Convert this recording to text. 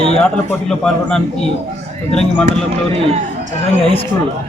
ఈ ఆటల పోటీలో పాల్గొనడానికి రుద్రంగి మండలంలోని రుద్రంగి హై స్కూల్.